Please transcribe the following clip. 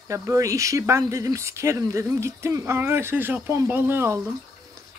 Ya böyle işi ben dedim sikerim dedim. Gittim arkadaşlar, Japon balığı aldım.